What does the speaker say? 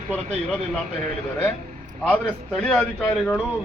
ಕೊರತೆ ಇರೋದಿಲ್ಲ ಅಂತ ಹೇಳಿದ್ದಾರೆ. ಆದರೆ ಸ್ಥಳೀಯ ಅಧಿಕಾರಿಗಳು.